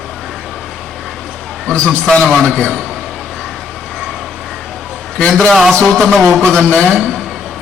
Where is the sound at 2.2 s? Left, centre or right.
Centre.